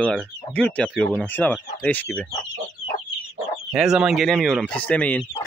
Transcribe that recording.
Gürk yapıyor bunu. Şuna bak. Leş gibi. Her zaman gelemiyorum. Pislemeyin.